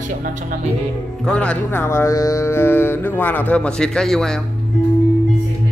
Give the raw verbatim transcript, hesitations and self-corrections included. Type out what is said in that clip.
Triệu năm trăm năm mươi nghìn. Có cái loại thuốc nào mà nước hoa nào thơm mà xịt cái yêu ngay không?